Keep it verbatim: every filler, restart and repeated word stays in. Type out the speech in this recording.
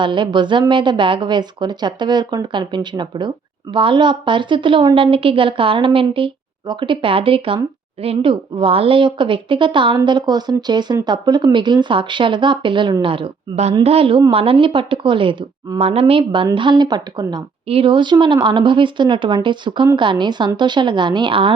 వాళ్ళే భుజం మీద బ్యాగ్ వేసుకొని చెత్త వేరుకుంటూ కనిపించినప్పుడు వాళ్ళు ఆ పరిస్థితిలో ఉండడానికి గల కారణం ఏంటి? ఒకటి పేదరికం, రెండు వాళ్ళ యొక్క వ్యక్తిగత ఆనందాల కోసం చేసిన తప్పులకు మిగిలిన సాక్ష్యాలుగా ఆ పిల్లలున్నారు. బంధాలు మనల్ని పట్టుకోలేదు, మనమే బంధాల్ని పట్టుకున్నాం. ఈరోజు మనం అనుభవిస్తున్నటువంటి సుఖం కానీ, సంతోషాలు కానీ.